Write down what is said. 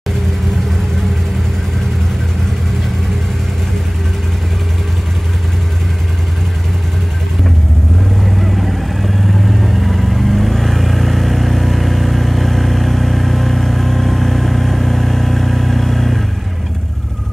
(no speech)